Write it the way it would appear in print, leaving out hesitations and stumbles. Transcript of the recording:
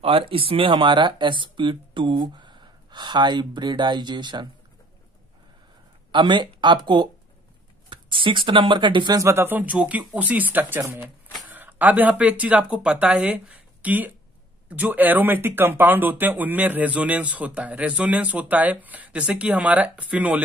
और इसमें हमारा sp2 hybridisation. अब मैं आपको 6th number का डिफरेंस बताता हूं जो कि उसी स्ट्रक्चर में है। अब यहां पे एक चीज आपको पता है कि जो एरोमेटिक कंपाउंड होते हैं उनमें रेजोनेंस होता है, रेजोनेंस होता है। जैसे कि हमारा फिनोल।